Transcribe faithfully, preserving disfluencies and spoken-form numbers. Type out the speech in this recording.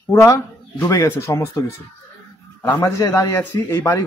পুরা ডুবে গেছে সমস্ত কিছু। আর আমরা যে জায়গায় দাঁড়িয়ে আছি এই বাড়ি।